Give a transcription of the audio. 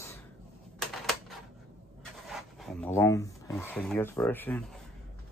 Home Alone in the US version.